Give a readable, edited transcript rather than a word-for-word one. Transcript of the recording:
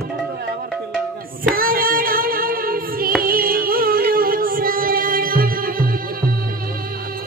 ଶରଣଂ Shri Guru ଶରଣଂ।